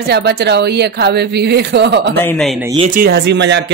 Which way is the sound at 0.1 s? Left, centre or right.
Right.